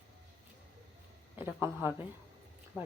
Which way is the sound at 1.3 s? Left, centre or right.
Centre.